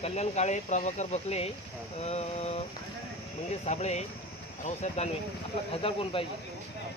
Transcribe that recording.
Kalyan Kale, Prabhakar Bulkley, Mangesh Sable, Raosaheb Danve. आपला खासदार कोण पाहिजे?